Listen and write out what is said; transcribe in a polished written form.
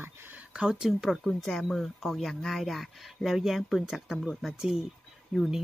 เขาจึงปลดกุญแจมือออกอย่างง่ายดายแล้วแย่งปืนจากตำรวจมาจี้อยู่น